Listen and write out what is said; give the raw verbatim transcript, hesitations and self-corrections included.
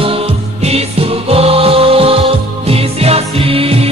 Y su voz dice así.